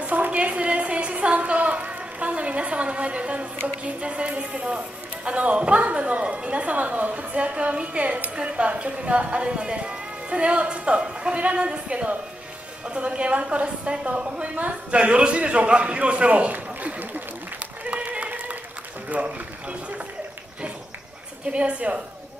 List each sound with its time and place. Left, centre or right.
0.0 s a sound: right
3.6 s a woman's voice: right
16.5 s run: right
17.8 s applause: right
19.0 s a woman's voice: right
21.5 s a woman's voice: right